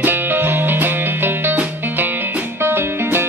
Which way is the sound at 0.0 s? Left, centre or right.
Right.